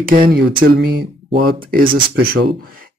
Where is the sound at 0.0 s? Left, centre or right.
Right.